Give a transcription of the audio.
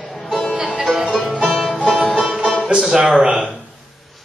This is our